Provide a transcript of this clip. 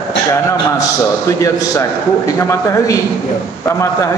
Kerana masa tu dia bersangkut dengan matahari. Ya. Matahari.